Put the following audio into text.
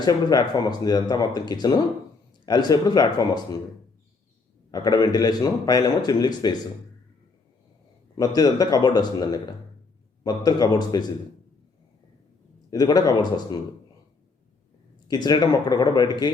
Shaped platform వస్తుంది. ఇదంతా మొత్తం kitchen L shaped platform వస్తుంది. అక్కడ వెంటిలేషను, పైన ఏమో చిమ్లిక్ స్పేస్. మొత్తం ఇదంతా కబోర్డ్ వస్తుందండి. ఇక్కడ మొత్తం కబోర్డ్ స్పేస్. ఇది కూడా కబోర్డ్స్ వస్తుంది. కిచెన్ ఐటమ్ ఒక్కడ కూడా బయటికి.